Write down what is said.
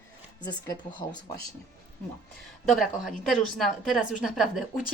Ze sklepu House właśnie. No. Dobra, kochani, teraz już naprawdę uciekam.